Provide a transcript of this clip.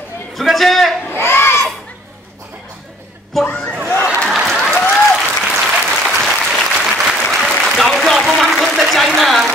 ঠিক আছে? কাউকে অপমান করতে চাই না।